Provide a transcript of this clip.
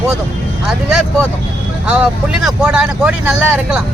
போதும், அதுவே போதும். அவ பிள்ளைங்க கோடான கோடி நல்லா இருக்கலாம்.